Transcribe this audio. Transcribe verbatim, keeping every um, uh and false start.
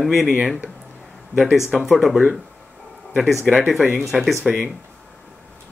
Convenient, that is comfortable, that is gratifying, satisfying.